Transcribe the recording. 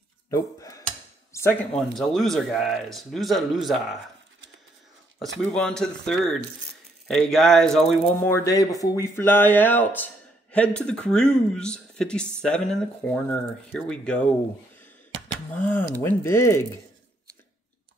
Nope. Second one's a loser, guys. Loser, loser. Let's move on to the third. Hey, guys, only one more day before we fly out. Head to the cruise. 57 in the corner. Here we go. Come on, win big.